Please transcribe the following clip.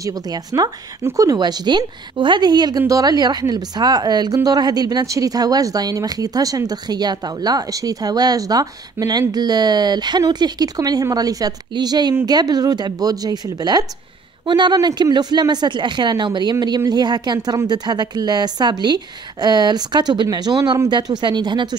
يجيبوا ضيافنا نكونوا واجدين. وهذه هي القندوره اللي راح نلبسها. القندوره هذه البنات شريتها واجدة، يعني ما خيطتهاش عند الخياطة ولا، شريتها واجدة من عند الحانوت اللي حكيت لكم عليه المرة اللي فاتت، اللي جاي مقابل رود عبود، جاي في البلاد. وهنا رانا نكملوا في اللمسات الأخيرة أنا ومريم. مريم اللي هي كانت رمدت هذاك السابلي، لصقاته بالمعجون، رمدته ثاني دهنته.